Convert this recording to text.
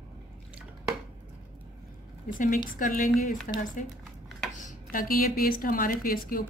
इसे मिक्स कर लेंगे इस तरह से, ताकि ये पेस्ट हमारे फेस के ऊपर।